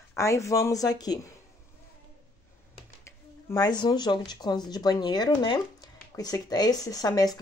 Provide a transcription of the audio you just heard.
Aí vamos aqui. Mais um jogo de banheiro, né? Com esse aqui, essa mescla.